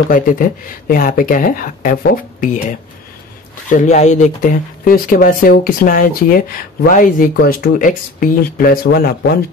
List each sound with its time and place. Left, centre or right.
0.1 s speech: left
3.6 s speech: left